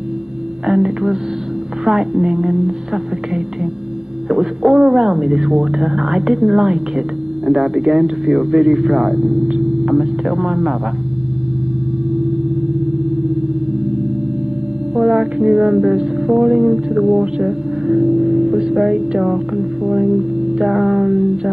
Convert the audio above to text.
And it was frightening and suffocating. It was all around me, this water. I didn't like it. And I began to feel very frightened. I must tell my mother. All I can remember is falling into the water. It was very dark and falling down, down.